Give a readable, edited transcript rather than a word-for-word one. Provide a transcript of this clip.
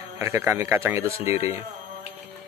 Harga kambing kacang itu sendiri.